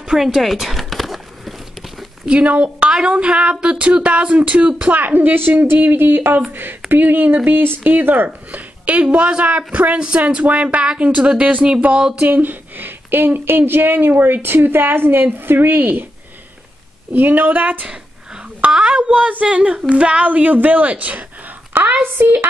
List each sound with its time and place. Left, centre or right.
0.2 s a sound: centre
2.2 s speech: right
4.9 s a woman's voice: right
8.5 s a sound: right
9.4 s speech: right
10.4 s speech: right
12.2 s a woman's voice: right
17.1 s a woman's voice: right
17.8 s a sound: right
18.9 s speech: right
20.2 s a woman's voice: right
22.0 s a woman's voice: right